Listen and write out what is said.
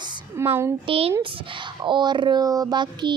Mountains और बाकी।